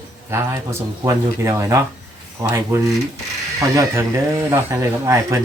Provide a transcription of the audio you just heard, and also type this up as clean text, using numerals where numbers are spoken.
ຫຼາຍພໍສົມຄວນຢູ່ພີ່ນ້ອງເອີຍເນາະ. ຂໍໃຫ້ບຸນຮອດຍອດເຖິງເດີເນາະ ທາງເອື້ອຍກັບອ້າຍເພິ່ນ.